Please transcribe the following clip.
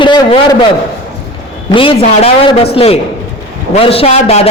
इकडे वर बघ. मी झाडावर बसले. वर्षा दादा.